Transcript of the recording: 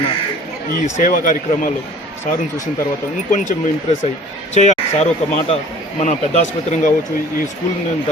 ఈ సేవా కార్యక్రమాలు సారును చూసిన తర్వాత ఇంకొంచెం ఇంప్రెస్ అయ్యి సార్ ఒక మాట, మన పెద్ద ఆసుపత్రి కావచ్చు, ఈ స్కూల్.